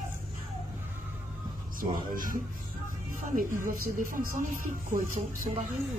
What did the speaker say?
Ils sont enragés. Enfin, mais ils doivent se défendre sans les flics, quoi. Ils sont barrés où?